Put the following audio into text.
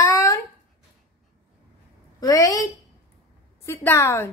Down. Wait. Sit down.